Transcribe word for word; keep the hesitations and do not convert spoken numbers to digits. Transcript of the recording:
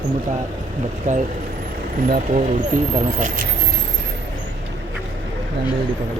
Kumta, Bhatkal, Kundapur, Udupi, Dharmasthala, Dandeli ಡಿಪೋಗಳು.